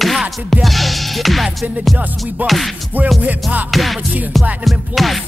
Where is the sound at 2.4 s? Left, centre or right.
Right.